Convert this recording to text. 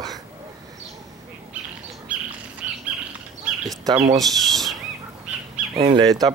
Estamos en la etapa.